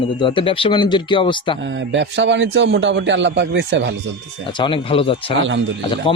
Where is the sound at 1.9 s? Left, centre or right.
Right.